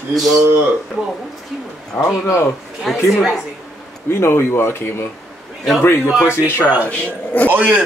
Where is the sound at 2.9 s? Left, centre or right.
Centre.